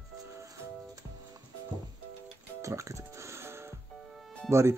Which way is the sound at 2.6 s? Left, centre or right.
Right.